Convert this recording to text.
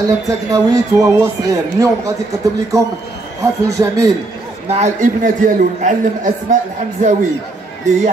المعلم تكناويت وهو صغير. اليوم غادي يقدم لكم حفل جميل مع الابنه ديالو المعلم أسماء الحمزاوي اللي هي.